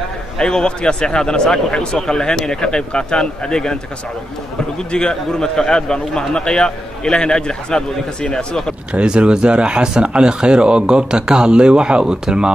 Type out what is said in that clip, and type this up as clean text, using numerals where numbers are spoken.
Ayagoo waqtigaas seexda, haddana saaka waxay usoo kal laheen inay ka qayb qaataan adeegan inta ka socdo. Marka guddiga gurmadka aad baan ugu mahadnaqayaa, Ilaahayna ajri xasanaad buu idinka siinaya sidoo kale. Ra-iisul Wasaare Xasan Cali Khayre oo goobta ka hadlay waxa uu tilmaamay.